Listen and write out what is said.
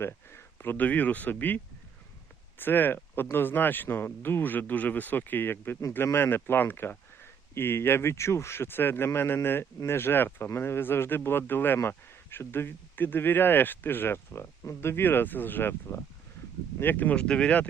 Про довіру собі. Це однозначно дуже-дуже високий, якби, ну, для мене планка. І я відчув, що це для мене не жертва. У мене завжди була дилема, що ти довіряєш, ти жертва. Ну, довіра — це жертва. Як ти можеш довіряти?